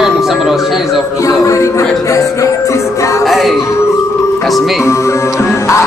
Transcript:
Some of those chains off for the little. Hey, that's me.